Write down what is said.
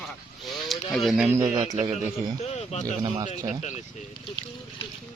এই যে নেমদা দাঁত লাগে দেখি যেখানে মারছে।